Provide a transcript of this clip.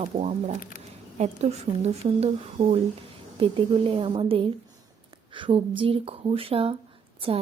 পাবো আমরা। এত সুন্দর সুন্দর ফুল পেতে গেলে আমাদের সবজির খোসা,